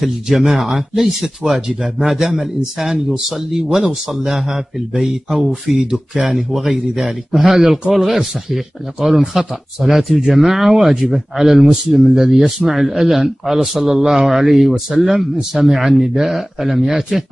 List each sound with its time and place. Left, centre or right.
0.0 s speech: centre
5.9 s speech: centre
6.3 s speech: centre